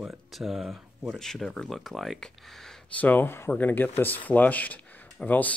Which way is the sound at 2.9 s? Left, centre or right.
Left.